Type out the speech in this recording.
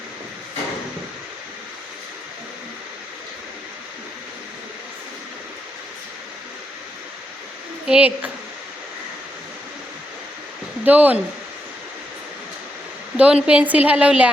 एक, दोन, दोन पेन्सिल हलवल्या.